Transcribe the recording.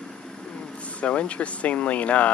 So interestingly enough,